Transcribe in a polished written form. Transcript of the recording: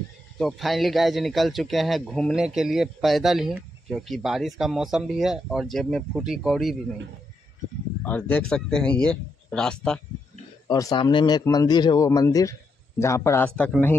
तो finally guys निकल चुके हैं घूमने के लिए पैदल ही, क्योंकि बारिश का मौसम भी है और जेब में फूटी कौड़ी भी नहीं है। और देख सकते हैं ये रास्ता, और सामने में एक मंदिर है, वो मंदिर जहाँ पर आज तक नहीं।